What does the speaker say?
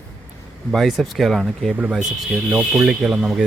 Biceps കേളാണ്, cable biceps curl. Law pulley കേളെന്ന് നമുക്ക്.